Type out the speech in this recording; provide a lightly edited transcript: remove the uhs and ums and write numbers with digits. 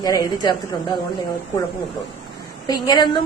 ഞാൻ എഴുതി ചേർത്തിട്ടുണ്ട്, അതുകൊണ്ട് നിങ്ങൾക്ക് കുഴപ്പമുണ്ടോ? അപ്പൊ ഇങ്ങനെയൊന്നും.